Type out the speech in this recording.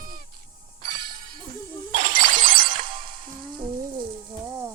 Oha.